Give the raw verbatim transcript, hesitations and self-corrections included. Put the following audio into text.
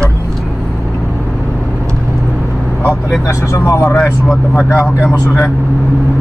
Ajattelin tässä samalla reissulla, että mä käyn hakemassa se.